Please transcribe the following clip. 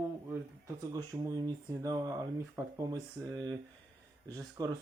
To, co gościu mówił, nic nie dało, ale mi wpadł pomysł, że skoro